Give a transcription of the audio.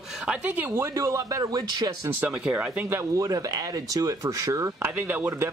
I think it would do a lot better with chest and stomach hair. I think that would have added to it for sure. I think that would have